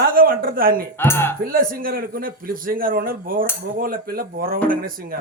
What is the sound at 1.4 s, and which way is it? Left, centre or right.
A man's voice, right.